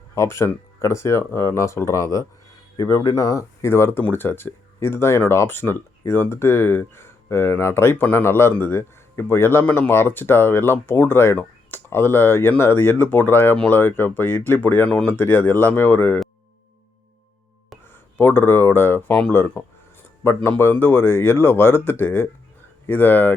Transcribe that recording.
Option கடைசியாக நான் சொல்கிறேன் அதை. இப்போ எப்படின்னா, இது வறுத்து முடிச்சாச்சு. இதுதான் என்னோடய ஆப்ஷனல். இது வந்துட்டு நான் ட்ரை பண்ணேன், நல்லா இருந்தது. இப்போ எல்லாமே நம்ம அரைச்சிட்டா எல்லாம் பவுட்ரு ஆகிடும். அதில் என்ன, அது எள்ளு பவுட்ராயா, மிளகா, இப்போ இட்லி பொடியான்னு ஒன்றும் தெரியாது. எல்லாமே ஒரு பவுடரோட ஃபார்மில் இருக்கும். பட் நம்ம வந்து ஒரு எள்ளை வறுத்துட்டு இதை.